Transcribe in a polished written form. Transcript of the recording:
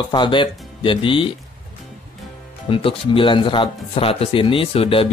Alfabet. Jadi untuk 900 ini sudah